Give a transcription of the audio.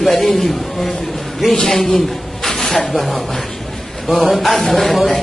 برینیم می‌جنگیم 100 برابر با عزم.